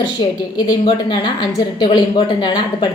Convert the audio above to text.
Certiorari. ഇത് important ആണ്. 5 റിട്ടുകൾ important ആണ്, അത്.